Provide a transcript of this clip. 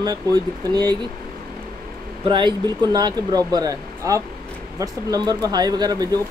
में कोई दिक्कत नहीं आएगी। प्राइस बिल्कुल ना के बराबर है। आप व्हाट्सअप नंबर पर हाई वगैरह भेजोगे।